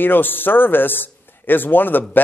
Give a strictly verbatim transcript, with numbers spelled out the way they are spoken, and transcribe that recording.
You know, service is one of the best.